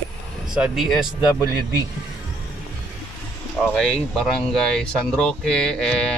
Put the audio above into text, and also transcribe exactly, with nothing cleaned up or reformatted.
Sa D S W D. Okay, Barangay San Roque and